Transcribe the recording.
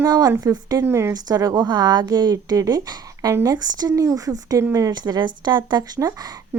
ಒಂದು 15 ಮಿನಿಟ್ಸ್ವರೆಗೂ ಹಾಗೆ ಇಟ್ಟಿಡಿ. And next ನೀವು 15 ಮಿನಿಟ್ಸ್ ರೆಸ್ಟ್ ಆದ ತಕ್ಷಣ.